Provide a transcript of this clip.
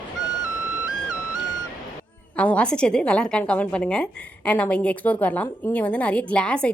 அவன் வாசிச்சது நல்லா இருக்கான்னு கமெண்ட் பண்ணுங்கள். அண்ட் நம்ம இங்கே எக்ஸ்ப்ளோருக்கு வரலாம். இங்கே வந்து நிறைய கிளாஸ்.